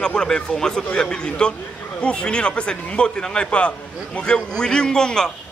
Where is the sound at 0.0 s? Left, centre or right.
Centre.